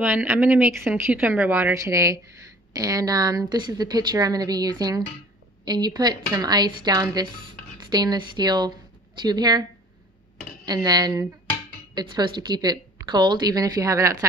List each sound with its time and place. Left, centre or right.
0.0 s a woman's voice: centre